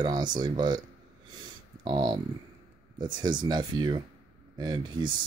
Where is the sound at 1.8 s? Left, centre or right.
Centre.